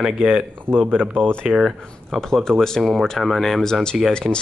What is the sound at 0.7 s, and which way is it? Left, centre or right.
Speech, right.